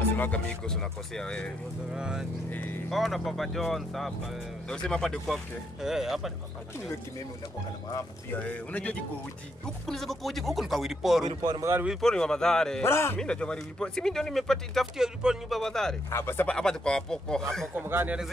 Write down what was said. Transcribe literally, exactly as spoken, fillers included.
Semaga Migos unakosea wewe. Eh. Ona Papa John's hapa wewe. Ndio sema hapa ndio kwake. Eh, hapa ni Papa Lakini wewe kimeme unakuwa na mambo pia wewe. Unajua jiko uji. Huku kunaweza kwa uji, huku ni kwa Wiliporo. Wiliporo magari Wiliporo ni wa Mathare. Bara. Mimi najua mali Wiliporo. Si mimi ndio nimepata tafutia Wiliporo nyumba Mathare. Ah, basi hapa hapa kwa Wapoko. Hapo kwa magari anaweza.